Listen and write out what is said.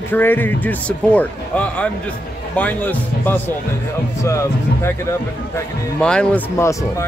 Creator, you just support? I'm just mindless muscle that helps pack it up and pack it in. Mindless muscle.